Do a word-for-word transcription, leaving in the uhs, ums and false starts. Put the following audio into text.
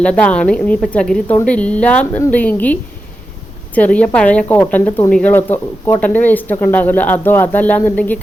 നല്ലതാണ്. ഇനിയിപ്പോൾ ചകിരിത്തൊണ്ട് ഇല്ലാന്നുണ്ടെങ്കിൽ ചെറിയ പഴയ കോട്ടന്റെ തുണികളോ കോട്ടന്റെ വേസ്റ്റൊക്കെ ഉണ്ടാകുമല്ലോ, അതോ അതല്ലാന്നുണ്ടെങ്കിൽ.